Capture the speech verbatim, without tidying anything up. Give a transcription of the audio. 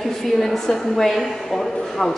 You feel in a certain way, or how.